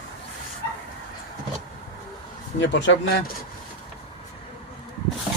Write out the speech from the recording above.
Niepotrzebne.